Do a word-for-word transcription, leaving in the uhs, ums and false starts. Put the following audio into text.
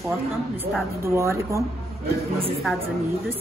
Portland, no estado do Oregon, nos Estados Unidos.